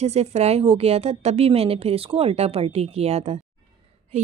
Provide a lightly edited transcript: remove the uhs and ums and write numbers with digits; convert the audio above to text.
अच्छे से फ्राई हो गया था, तभी मैंने फिर इसको उल्टा पलटी किया था।